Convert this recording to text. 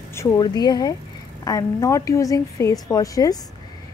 छोड़ दिया है। I am not using face washes.